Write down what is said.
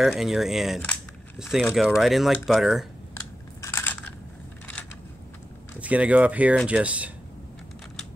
And you're in. This thing will go right in like butter. It's going to go up here and just